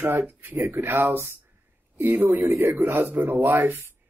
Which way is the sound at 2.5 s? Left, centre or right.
Right.